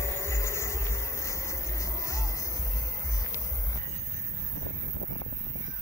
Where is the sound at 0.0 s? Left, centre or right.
Left.